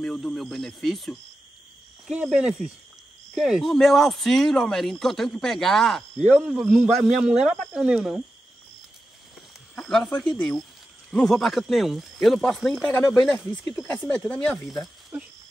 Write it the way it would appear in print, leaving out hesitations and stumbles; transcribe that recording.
Do meu benefício? Quem é benefício? Quem é esse? O meu auxílio, Almerindo, que eu tenho que pegar. Eu não vai, minha mulher vai pra canto nenhum, não. Agora foi que deu. Não vou pra canto nenhum. Eu não posso nem pegar meu benefício que tu quer se meter na minha vida.